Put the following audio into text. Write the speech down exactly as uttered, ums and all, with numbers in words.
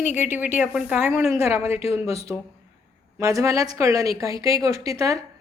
Negativity आपण काय म्हणून घरामध्ये ठेवून बसतो, माझं मलाच कळलं नाही. काही काही गोष्टी तर.